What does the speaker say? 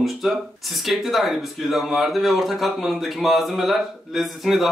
Olmuştu. Cheesecake'de de aynı bisküviden vardı ve orta katmanındaki malzemeler lezzetini daha